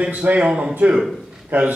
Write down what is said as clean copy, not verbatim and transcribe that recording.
Thinks they own them too, because